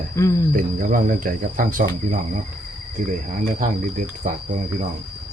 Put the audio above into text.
เป็นกำลังแรงใจกับทางช่องพี่น้องเนาะที่ได้หาแนวทางเด็ดๆฝากพ่อแม่พี่น้อง